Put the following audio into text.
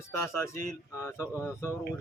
तास असेल, सौर.